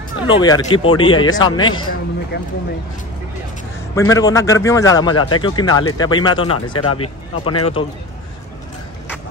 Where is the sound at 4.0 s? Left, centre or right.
Centre.